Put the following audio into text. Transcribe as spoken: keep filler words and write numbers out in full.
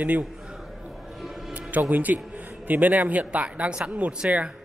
New cho quý anh chị. Thì bên em hiện tại đang sẵn một xe.